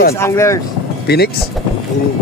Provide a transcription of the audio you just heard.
Anglers. Phoenix?